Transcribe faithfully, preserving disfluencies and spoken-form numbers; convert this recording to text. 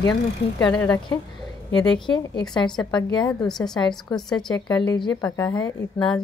Medium ही कर रखें। ये देखिए एक साइड से पक गया है, दूसरे साइड को उससे चेक कर लीजिए पका है। इतना।